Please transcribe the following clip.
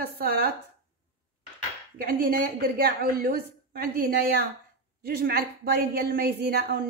المكسرات، عندي هنايا قرقاع واللوز، وعندي هنايا جوج معالق كبارين ديال المايزينا او.